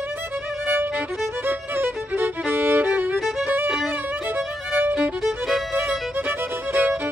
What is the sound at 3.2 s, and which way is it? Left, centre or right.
Violin, centre.